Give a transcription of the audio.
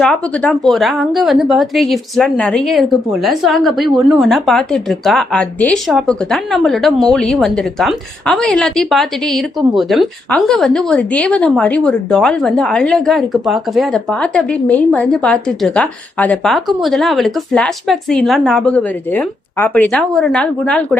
ஷாப்புக்கு தான் போறா. அங்க வந்து பர்த்டே கிஃப்ட்ஸ்லாம் நிறைய இருக்கு போல. ஸோ அங்க போய் ஒண்ணு ஒண்ணா பார்த்துட்டு இருக்கா. அதே ஷாப்புக்கு தான் நம்மளோட மோலியும் வந்திருக்கா. அவ எல்லாத்தையும் பார்த்துட்டே இருக்கும்போது அங்க வந்து ஒரு தேவதை மாதிரி ஒரு டால் வந்து அழகா இருக்கு பார்க்கவே. அதை பார்த்து அப்படியே மெய் மறந்து பார்த்துட்டு இருக்கா. அதை பார்க்கும் போதெல்லாம் அவளுக்கு பிளாஷ்பேக் சீன்லாம் ஞாபகம் வருது. அப்படிதான் ஒரு நாள் குணால் கூட